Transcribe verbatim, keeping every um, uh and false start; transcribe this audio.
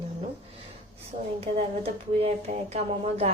So ఇంకా తర్వాత పూజ అయిపోయాక అమ్మమ్మ.